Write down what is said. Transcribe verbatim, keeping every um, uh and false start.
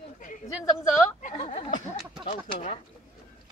Duyên dấm dớ. Không thường lắm.